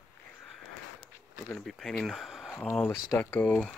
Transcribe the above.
We're going to be painting all the stucco.